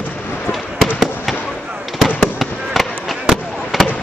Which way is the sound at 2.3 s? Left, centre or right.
Centre.